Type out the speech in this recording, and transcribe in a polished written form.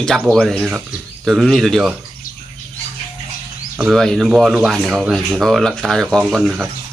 จับออกกันเลยนะครับ ตัวนี้ตัวเดียว เอาไปไว้น้ำบ่ออนุบาลให้เขาไปให้เขารักษาเจ้าของก่อนนะครับ